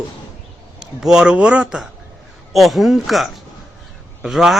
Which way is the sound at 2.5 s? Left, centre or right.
Centre.